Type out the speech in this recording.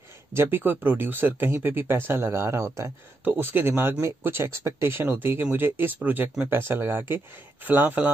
जब भी कोई प्रोड्यूसर कहीं पे भी पैसा लगा रहा होता है तो उसके दिमाग में कुछ एक्सपेक्टेशन होती है कि मुझे इस प्रोजेक्ट में पैसा लगा के फलां फलां।